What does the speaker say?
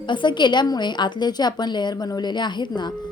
असं केल्यामुळे आतले जे आपण लेअर बनवलेले आहेत ना.